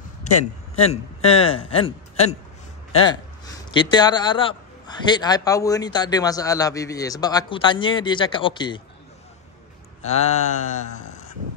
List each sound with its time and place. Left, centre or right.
0.3 s a man's voice: left
0.8 s a man's voice: centre
10.0 s a sound: left